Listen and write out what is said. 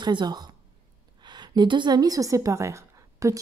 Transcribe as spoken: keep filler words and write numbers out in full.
Trésor. Les deux amis se séparèrent. Petit.